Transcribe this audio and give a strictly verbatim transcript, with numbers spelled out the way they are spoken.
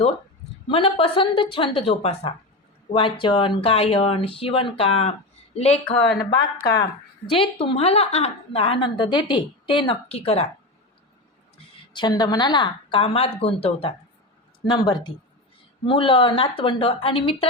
दोन, मनपसंत छंद जोपासा. वाचन, गायन, शिवणकाम, लेखन, बागकाम, जे तुम्हाला आनंद देते ते नक्की करा. छंद मनाला कामात गुंतवतात. नंबर तीन, मुलं, नातवंड आणि मित्र.